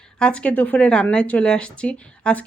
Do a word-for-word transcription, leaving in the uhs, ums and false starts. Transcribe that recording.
আজকে দুপুরে রান্নায় চলে আসছি। আজকে।